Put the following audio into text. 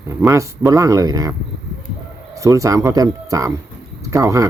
มาบนล่างเลยนะครับ 03 เข้าแต้ม 3 95